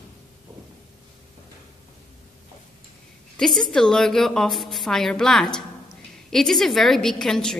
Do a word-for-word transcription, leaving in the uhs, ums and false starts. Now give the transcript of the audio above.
This is the logo of Fireblood. It is a very big country.